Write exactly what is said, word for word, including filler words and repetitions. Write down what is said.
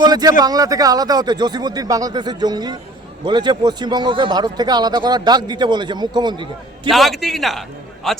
বলেছে বাংলা থেকে আলাদা হতে, জসিমউদ্দিন বাংলাদেশের জঙ্গি বলেছে, পশ্চিমবঙ্গকে ভারত থেকে আলাদা করার ডাক দিতে বলেছে মুখ্যমন্ত্রীকে। কি ডাক দিক না।